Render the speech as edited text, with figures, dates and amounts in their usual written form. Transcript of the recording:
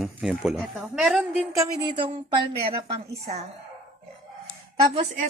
Yan pula. Ito. Meron din kami ditong palmera pang isa. Tapos,